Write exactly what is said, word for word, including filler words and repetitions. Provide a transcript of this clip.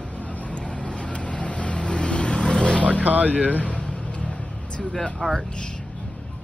La calle. To the arch.